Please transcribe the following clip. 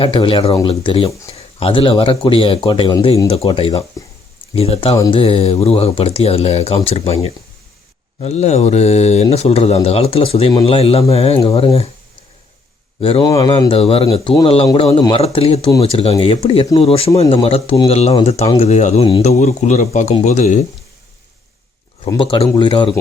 விளையாட்டு விளையாடுறவங்களுக்கு தெரியும். அதில் வரக்கூடிய கோட்டை வந்து இந்த கோட்டை தான். இதைத்தான் வந்து உருவகப்படுத்தி அதில் காமிச்சிருப்பாங்க. நல்ல ஒரு என்ன சொல்கிறது, அந்த காலத்தில் சுதைமண்லாம் இல்லாமல் இங்கே பாருங்க வெறும். ஆனால் அந்த பாருங்க தூணெல்லாம் கூட வந்து மரத்துலேயே தூண் வச்சுருக்காங்க. எப்படி 800 வருஷமாக இந்த மரத்தூண்கள்லாம் வந்து தாங்குது? அதுவும் இந்த ஊர் குளிரை பார்க்கும்போது ரொம்ப கடும் குளிராக இருக்கும்.